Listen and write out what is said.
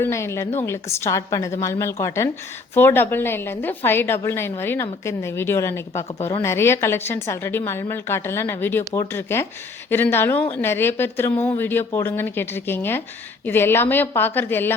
9லேருந்து உங்களுக்கு ஸ்டார்ட் பண்ணுது. மல்மல் காட்டன் 499லேருந்து 599 வரையும் நமக்கு இந்த வீடியோவில் இன்றைக்கி பார்க்க போகிறோம். நிறைய கலெக்ஷன்ஸ் ஆல்ரெடி மல்மல் காட்டன்லாம் நான் வீடியோ போட்டிருக்கேன். இருந்தாலும் நிறைய பேர் திரும்பவும் வீடியோ போடுங்கன்னு கேட்டிருக்கீங்க. இது எல்லாமே பார்க்குறது.